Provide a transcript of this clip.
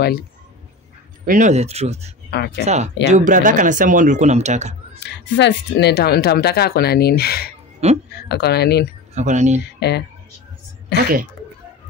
We know the truth. Okay. Sawa. Yeah. Juu brother yake anasema wewe ndio ulikuwa unamtaka. Sasa nitamtaka ako na nini? Hmm? Ako na nini? Ako na nini? Eh. Okay.